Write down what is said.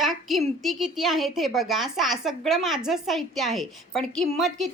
किमती किती आहेत हे बघा. सगळं माझंच साहित्य आहे, पण किंमत किती.